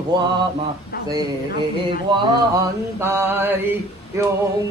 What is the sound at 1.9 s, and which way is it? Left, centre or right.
Mantra, centre.